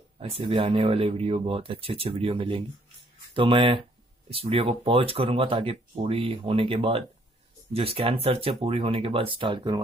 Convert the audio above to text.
ऐसे भी आने वाले वीडियो बहुत अच्छे अच्छे वीडियो मिलेंगे। तो मैं इस वीडियो को पॉज करूंगा ताकि पूरी होने के बाद जो स्कैन सर्च है पूरी होने के बाद स्टार्ट करूंगा।